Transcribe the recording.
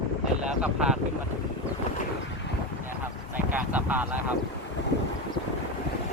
แล้วก็พาขึ้นมาถึง นะครับใจกลางสะพานแล้วครับ